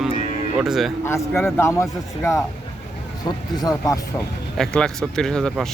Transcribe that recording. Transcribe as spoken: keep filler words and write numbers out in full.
উঠেছে? আজকের দাম আছে ছত্রিশ হাজার পাঁচশো। এক লাখ ছত্রিশ হাজার পাঁচশো।